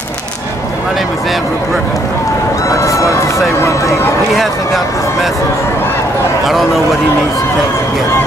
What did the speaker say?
My name is Andrew Griffin. I just wanted to say one thing. If he hasn't got this message, I don't know what he needs to take to get it.